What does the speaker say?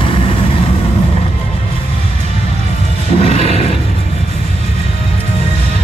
(no speech)